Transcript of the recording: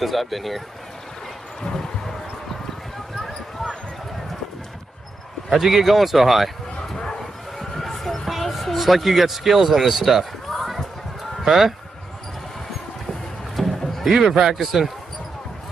Since I've been here. How'd you get going so high? It's like you got skills on this stuff. Huh? You've been practicing.